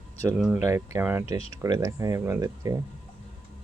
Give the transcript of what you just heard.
চলুন live camera test করে দেখাই আপনাদেরকে।